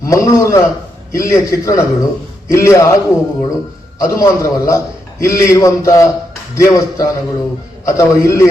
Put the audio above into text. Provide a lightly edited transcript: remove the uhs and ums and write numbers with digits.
ಮಂಗಳೂರಿನ ಇಲ್ಲಿಯ ಚಿತ್ರಣಗಳು, ಇಲ್ಲಿಯ ಆಗು ಹೋಗುಗಳು, ಅದು ಮಾತ್ರವಲ್ಲ, ಇಲ್ಲಿ ಇರುವಂಥ ದೇವಸ್ಥಾನಗಳು ಅಥವಾ ಇಲ್ಲಿ.